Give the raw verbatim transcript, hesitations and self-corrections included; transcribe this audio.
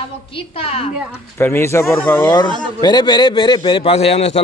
La boquita. Permiso, por favor. Pere, pere, pere, pere, pasa, ya no está.